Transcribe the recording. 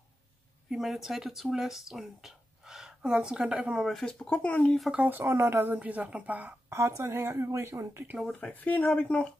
Wie meine Zeit zulässt. Und ansonsten könnt ihr einfach mal bei Facebook gucken in die Verkaufsordner. Da sind, wie gesagt, noch ein paar Harzanhänger übrig und ich glaube 3 Feen habe ich noch.